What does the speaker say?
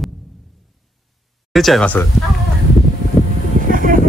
出ちゃいます。